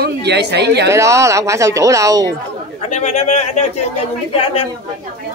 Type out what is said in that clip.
Vệ sĩ. Cái đó là không phải sâu chuỗi đâu. Anh em.